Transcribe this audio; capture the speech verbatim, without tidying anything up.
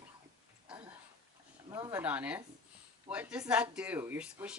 Uh, move, Adonis. What does that do? You're squishing.